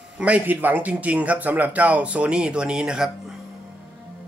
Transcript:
ไม่ผิดหวังจริงๆครับสำหรับเจ้าโซนี่ตัวนี้นะครับ